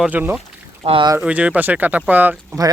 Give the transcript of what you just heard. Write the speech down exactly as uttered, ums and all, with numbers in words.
জন্য। আর ওই যে ওই পাশে কাটাপ্পা ভাই।